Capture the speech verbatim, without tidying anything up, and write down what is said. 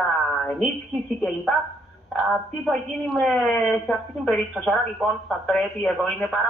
ενίσχυση κλπ. Τι θα γίνει με, σε αυτή την περίπτωση; Άρα λοιπόν θα πρέπει, εδώ είναι πάρα